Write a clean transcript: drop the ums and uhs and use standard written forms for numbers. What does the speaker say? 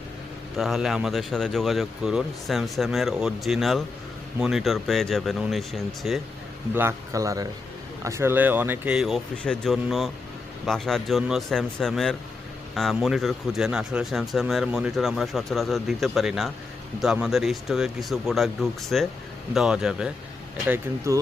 তাহলে আমাদের সাথে যোগাযোগ করুন। স্যামসাংয়ের অরিজিনাল মনিটর পেয়ে যাবেন 19 ইঞ্চি ব্ল্যাক কালারের। আসলে অনেকেই অফিসের জন্য, বাসার জন্য স্যামসাংয়ের মনিটর খুঁজেন। আসলে স্যামসাংয়ের মনিটর আমরা সচরাচর দিতে পারি না, কিন্তু আমাদের স্টকে কিছু প্রোডাক্ট ঢুকছে, দেওয়া যাবে। এটা কিন্তু।